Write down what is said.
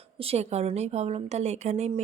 তো সে কারণেই ভাবলাম তাহলে এখানেই।